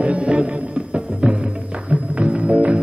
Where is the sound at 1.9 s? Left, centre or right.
Right.